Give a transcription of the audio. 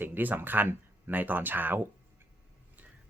สิ่งที่สำคัญในตอนเช้า